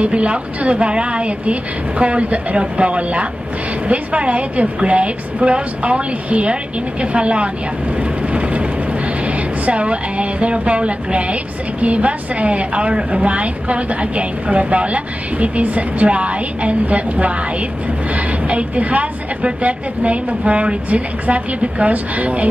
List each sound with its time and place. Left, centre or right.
0.0 s a woman's voice: right
8.0 s vehicle: right
9.7 s a woman's voice: right